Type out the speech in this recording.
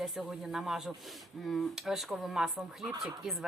Я сьогодні намажу вершковим маслом хлібчик із.